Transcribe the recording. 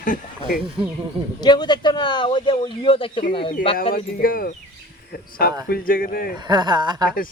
কেউ দেখতো না, ওই যে ওই ইয়েও দেখতো না, বাক্কারি কি গো সাপ খুলছে রে।